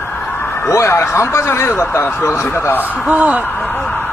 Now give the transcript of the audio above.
おい、あれ半端じゃねえよ。だってあの広がり方。すごい。